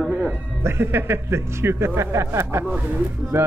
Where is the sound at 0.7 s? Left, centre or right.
Right.